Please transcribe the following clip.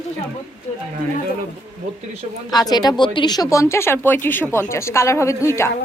আচ্ছা, এটা 3250 আর 3550, কালার হবে দুইটা।